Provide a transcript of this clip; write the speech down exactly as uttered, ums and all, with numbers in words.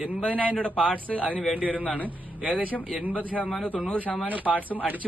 എൺപതിനായിരം രൂപയുടെ പാർട്സ് അതിന് വേണ്ടി വരുന്നതാണ്. ഏകദേശം എൺപത് ശതമാനമോ തൊണ്ണൂറ് ശതമാനമോ പാർട്സും അടിച്ചു.